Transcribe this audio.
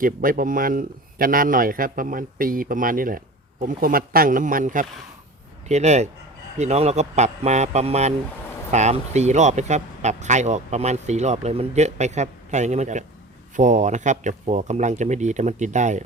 ก็บไว้ประมาณจะนานหน่อยครับ ประมาณปีประมาณนี้แหละ ผมก็มาตั้งน้ำมันครับ ทีแรกพี่น้องเราก็ปรับมาประมาณ3-4รอบเลยครับ ปรับคลายออกประมาณ4รอบเลยมันเยอะไปครับ ถ้าอย่างนี้มันจะฝ่อนะครับ จะฝ่อกำลังจะไม่ดีแต่มันติดได้